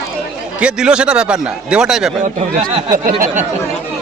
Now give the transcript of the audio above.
কে দিল সেটা ব্যাপার না, দেওয়াটাই ব্যাপার।